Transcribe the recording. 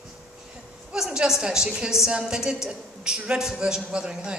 It wasn't just, actually, because they did a dreadful version of Wuthering Heights.